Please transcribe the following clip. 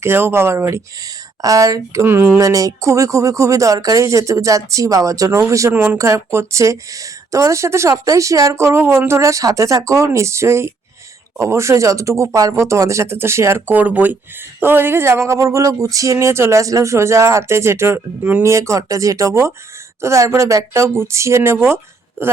যাবো বাবার বাড়ি। আর মানে খুবই খুবই খুবই দরকারি যেতে যাচ্ছি, বাবার জন্যও ভীষণ মন খারাপ করছে। তোমাদের সাথে সবটাই শেয়ার করব বন্ধুরা, সাথে থাকো নিশ্চয়ই, অবশ্যই যতটুকু পারবো তোমাদের সাথে তো শেয়ার করবোই। তো ওইদিকে জামা কাপড়গুলো গুছিয়ে নিয়ে চলে আসলাম সোজা হাতে ঝেঁটো নিয়ে ঘরটা ঝেঁটাবো। তো তারপরে ব্যাগটাও গুছিয়ে নেব। তো।